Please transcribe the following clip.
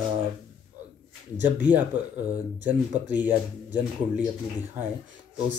जब भी आप जन्म पत्री या जन्म कुंडली अपनी दिखाएं तो उस।